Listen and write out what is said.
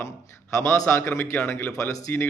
Hamas ആക്രമിക്കുകയാണെങ്കിൽ ഫലസ്തീനികൾ.